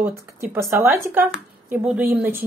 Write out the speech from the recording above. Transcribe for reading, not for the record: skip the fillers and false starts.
Вот типа салатика. И буду им начинять.